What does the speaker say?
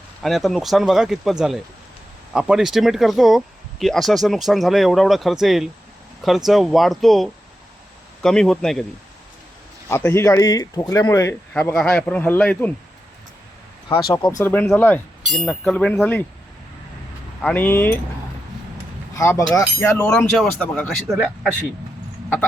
आणि आता नुकसान बघा कितपत झालं आहे. आपण एस्टिमेट करतो की असं असं नुकसान झालं, एवढा एवढा खर्च येईल. खर्च वाढतो, कमी होत नाही कधी. आता ही गाडी ठोकल्यामुळे हा बघा, हा ॲप्रन हल्ला इथून, हा shock absorber bend झाला आहे, ही नक्कल बेंड झाली. आणि हा बघा, या लोरामची अवस्था बघा कशी झाली अशी. आता.